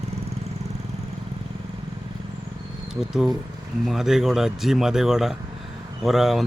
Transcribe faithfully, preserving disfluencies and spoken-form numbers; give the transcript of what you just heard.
ಇವತ್ತು ಮಾದೇಗೌಡ, ಜಿ ಮಾದೇಗೌಡ ಅವರ ಒಂದು.